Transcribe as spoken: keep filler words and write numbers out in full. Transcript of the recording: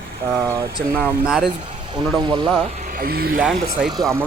చిన్న మ్యారేజ్ ఉండడం వల్ల ఈ ల్యాండ్ సైట్ అమ్మడం.